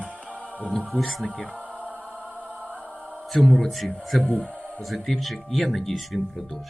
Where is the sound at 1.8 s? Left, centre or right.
Left.